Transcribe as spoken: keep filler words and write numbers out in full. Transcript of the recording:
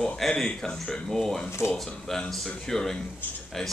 Any country more important than securing a